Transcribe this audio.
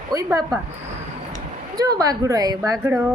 ઓય બાપા, જો બાઘડો આવ્યો, બાઘડો.